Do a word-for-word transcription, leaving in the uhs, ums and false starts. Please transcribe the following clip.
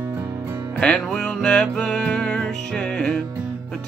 And we'll never shed a